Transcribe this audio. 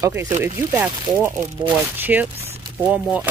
Okay, so if you buy 4 or more chips, 4 more